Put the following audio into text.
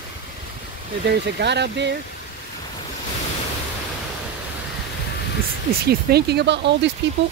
There is a God out there? Is he thinking about all these people?